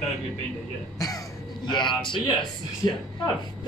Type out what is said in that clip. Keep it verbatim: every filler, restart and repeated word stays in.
Don't think we've been there yet. Yet. Um, but yes, yeah. I've